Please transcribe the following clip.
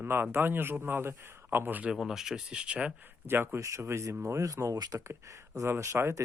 На дані журнали, а можливо, на щось іще. Дякую, що ви зі мною. Знову ж таки, залишайтесь.